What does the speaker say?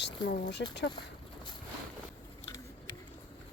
Ложечок.